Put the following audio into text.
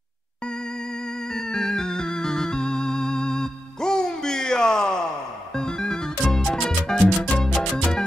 ¡Cumbia!